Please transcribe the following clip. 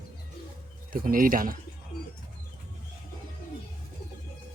দেখুন এই ডানা।